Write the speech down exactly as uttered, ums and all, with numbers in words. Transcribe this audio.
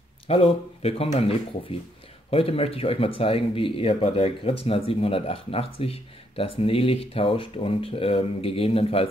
Hallo, willkommen beim Nähprofi. Heute möchte ich euch mal zeigen, wie ihr bei der Gritzner siebenhundertachtundachtzig das Nählicht tauscht und ähm, gegebenenfalls